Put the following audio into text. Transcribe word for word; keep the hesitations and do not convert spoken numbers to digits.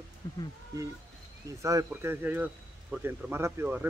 Ujú. Y, y ¿sabe por qué decía yo? Porque entre más rápido agarremos.